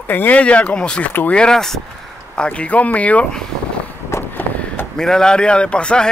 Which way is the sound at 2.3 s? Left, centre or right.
Left.